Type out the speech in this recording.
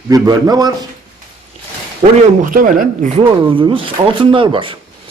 Bir bölme var. Oraya muhtemelen zor aradığımız altınlar var.